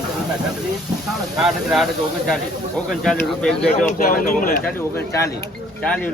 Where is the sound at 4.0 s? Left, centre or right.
Left.